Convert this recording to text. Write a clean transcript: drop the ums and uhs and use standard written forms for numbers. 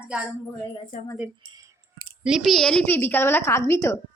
আজকে আরম্ভ হয়ে গেছে আমাদের। লিপি, এ লিপি, বিকালবেলা কাঁদবি তো?